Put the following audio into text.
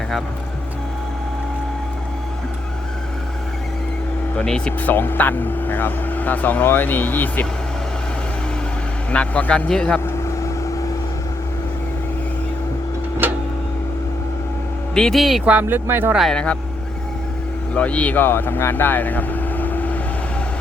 นะครับ ตัวนี้ 12 ตันนะครับ ถ้า 200 นี่ 20 หนักกว่ากันเยอะครับ ดีที่ความลึกไม่เท่าไหร่นะครับ 120ก็ทำงานได้นะครับ